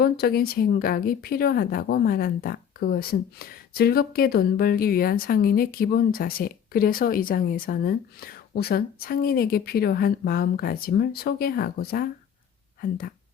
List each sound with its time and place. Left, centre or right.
0.0 s speech: left